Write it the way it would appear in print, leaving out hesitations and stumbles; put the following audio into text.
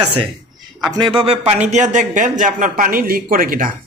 আছে, আপনি এভাবে পানি দিয়ে দেখবেন যে আপনার পানি লিক করে কিনা।